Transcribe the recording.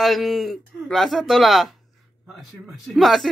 Ang lasa, tol, ah? Maasim, maasim. Maasim.